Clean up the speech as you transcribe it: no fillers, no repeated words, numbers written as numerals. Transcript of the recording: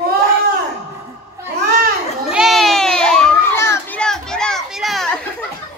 4, 1. Yay! Pilo, pilo, pilo, pilo.